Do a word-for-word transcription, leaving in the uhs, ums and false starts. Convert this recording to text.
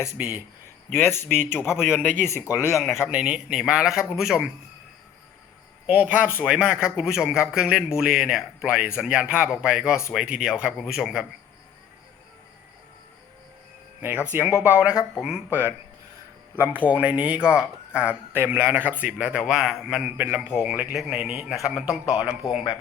S B U S B จุภาพยนตร์ได้ ยี่สิบ กว่าเรื่องนะครับในนี้นี่มาแล้วครับคุณผู้ชม โอ้ภาพสวยมากครับคุณผู้ชมครับ เครื่องเล่น Blu-ray เนี่ยปล่อยสัญญาณภาพออกไปก็สวยทีเดียวครับคุณผู้ชมครับ นี่ครับเสียงเบาๆนะครับ ผมเปิด ลำโพงในนี้ก็อ่าเต็มแล้วนะครับสิบแล้วแต่ว่ามันเป็นลำโพงเล็ก ๆ ในนี้นะครับ มันต้องต่อลำโพงแบบ